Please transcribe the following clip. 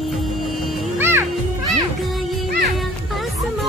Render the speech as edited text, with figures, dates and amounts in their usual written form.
होगा ये नया आसमां।